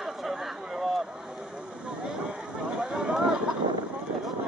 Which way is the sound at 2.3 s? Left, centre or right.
Centre.